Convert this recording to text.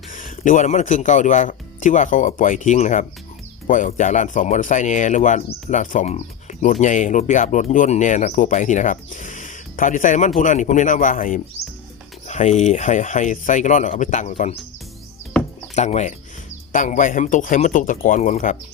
หรือว่าน้ำมันเครื่องเก่าที่ว่าเขาเอาปล่อยทิ้งนะครับ ปล่อยออกจากร้านซ่อมมอเตอร์ไซค์เนี่ยหรือว่าร้านซ่อมรถใหญ่รถปิกอัพรถยนต์เนี่ยนะทั่วไปที่นะครับ ถ้าที่ใส่น้ำมันพวกนั้นนี่ผมแนะนำว่าให้ใส่แกลลอนเอาไปตั้งไว้ก่อน ตั้งไว้ให้มันตกตะกอนก่อนครับ